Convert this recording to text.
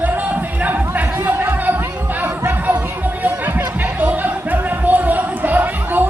รอบสี่แล้วแต่เชือกแล้วเอาจริงหรือเปล่าถ้าเข้าจริงก็มีโอกาสเป็นแชมป์สูงครับสำหรับบัวหลวงตอนนี้ดู